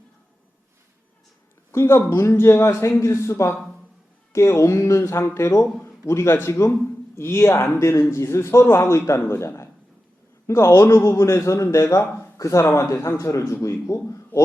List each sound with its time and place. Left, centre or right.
1.7 s a man's voice: left